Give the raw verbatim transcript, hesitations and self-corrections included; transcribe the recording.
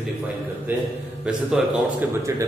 Define करते हैं। वैसे तो अकाउंट्स के बच्चे।